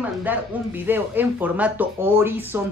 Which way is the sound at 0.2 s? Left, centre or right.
Centre.